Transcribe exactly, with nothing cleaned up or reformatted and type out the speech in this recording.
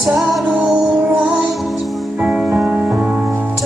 Alright.